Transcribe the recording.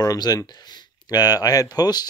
And I had posted.